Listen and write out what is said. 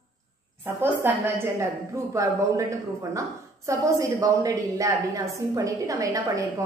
Suppose convergent prove பவுண்டட்னு prove பண்ணா, suppose இது bounded இல்லை அப்படின்னு அசியூம் பண்ணிட்டு நம்ம என்ன பண்ணியிருக்கோம்?